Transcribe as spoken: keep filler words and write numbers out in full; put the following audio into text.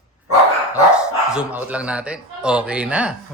Oops, zoom out lang natin. Okay na.